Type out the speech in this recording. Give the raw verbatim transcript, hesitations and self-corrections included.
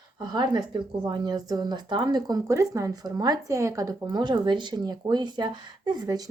Гарне спілкування з наставником, корисна інформація, яка допоможе у вирішенні якоїсь незвичної.